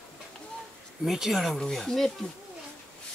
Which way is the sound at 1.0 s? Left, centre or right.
Centre.